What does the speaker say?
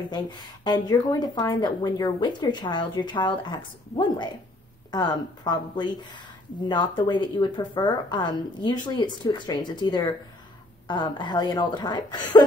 Everything. And you're going to find that when you're with your child, your child acts one way. Probably not the way that you would prefer. Usually it's two extremes. It's either a hellion all the time.